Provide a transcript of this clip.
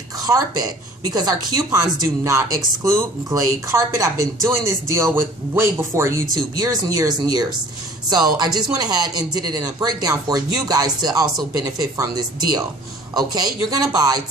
Carpet, because our coupons do not exclude Glade Carpet. I've been doing this deal with way before YouTube, years and years and years. So I just went ahead and did it in a breakdown for you guys to also benefit from this deal. Okay, you're going to buy